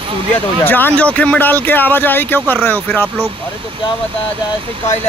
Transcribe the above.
सहूलियत हो जाए। जान जोखिम में डाल के आवाजाही क्यों कर रहे हो फिर आप लोग? अरे तो क्या बताया जाए, ऐसे।